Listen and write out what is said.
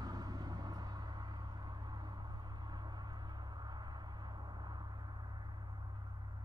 (no speech)